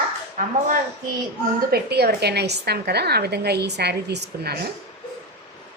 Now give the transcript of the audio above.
అమ్మవారికి ముందు పెట్టి ఎవరికైనా ఇస్తాం కదా, ఆ విధంగా ఈ శారీ తీసుకున్నాను.